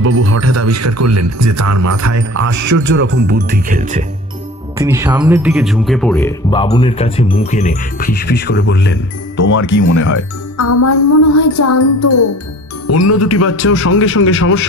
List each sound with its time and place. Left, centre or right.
0.1 s speech: right
2.7 s speech: right
4.7 s speech: centre; by 8.9 s left
9.7 s a man's voice: left